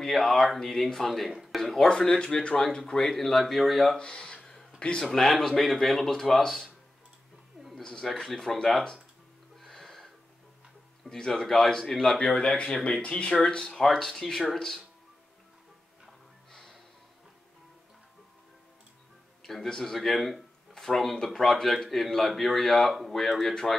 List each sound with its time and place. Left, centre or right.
0.0 s speech: centre
1.3 s a sound: centre
1.6 s a sound: centre
1.9 s speech: centre
3.9 s a sound: centre
4.7 s speech: centre
5.1 s speech: centre
7.7 s speech: centre
9.6 s music: centre
11.1 s speech: centre
12.2 s speech: centre
19.4 s speech: centre